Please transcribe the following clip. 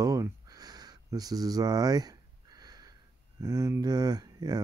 And this is his eye. And yeah,